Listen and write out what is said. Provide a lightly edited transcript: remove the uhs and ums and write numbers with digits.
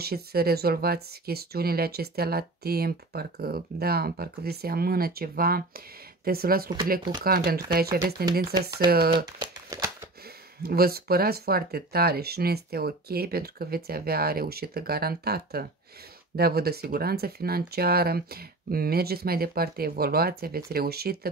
Să rezolvați chestiunile acestea la timp, parcă, da, parcă vi se amână ceva. Trebuie să luați lucrurile cu calm, pentru că aici aveți tendința să vă supărați foarte tare și nu este ok, pentru că veți avea reușită garantată. Da, văd o siguranță financiară, mergeți mai departe, evoluați, aveți reușită.